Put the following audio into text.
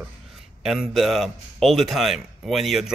And all the time when you're